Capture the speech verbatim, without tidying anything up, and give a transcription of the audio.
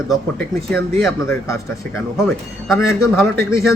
দক্ষ টেকনিশিয়ান দিয়ে আপনাদের কাজটা শেখানো হবে। কারণ একজন ভালো টেকনিশিয়ান।